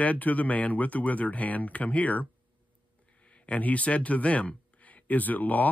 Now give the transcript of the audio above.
Said to the man with the withered hand, "Come here." And he said to them, "Is it